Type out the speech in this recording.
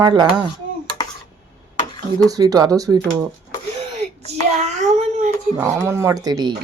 ಮಾಡ್ಲಾ? ಇದು ಸ್ವೀಟು, ಅದು ಸ್ವೀಟು. ಜಾಮೂನ್ ಮಾಡ್ತಿದ್ದೆ. ಜಾಮೂನ್ ಮಾಡ್ತೀರಿ.